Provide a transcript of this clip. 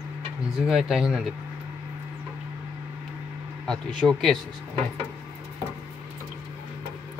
水替え大変なんで、あと衣装ケースですかね。